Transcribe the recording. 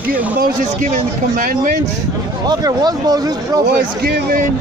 Moses given commandments? Okay, was Moses prophet? Was given.